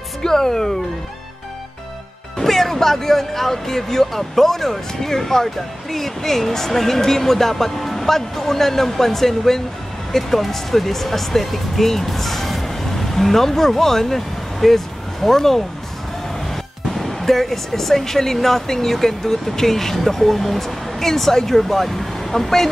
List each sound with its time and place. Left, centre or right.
0.2 s speech: centre
2.3 s speech: centre
16.9 s speech: centre